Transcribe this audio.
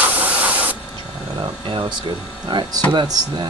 Try that out. Yeah, looks good. Alright, so that's that.